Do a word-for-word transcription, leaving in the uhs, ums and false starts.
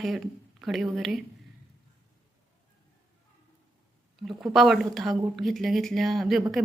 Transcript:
आहे खडे वगैरे. मला खूप आवडला होता हा गोट घेतल्या घेतल्या. काय.